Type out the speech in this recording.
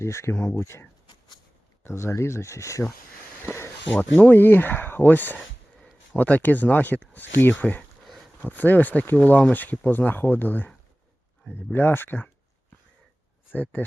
Трішки, мабуть, то залізо чи що. От, ну і ось отакі знахід скіфи. Оце ось такі уламочки познаходили. Ось бляшка. Це те.